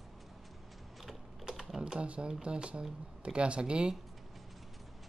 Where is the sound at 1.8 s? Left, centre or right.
Right.